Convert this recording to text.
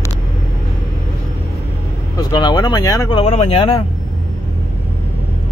Pues con la buena mañana, con la buena mañana.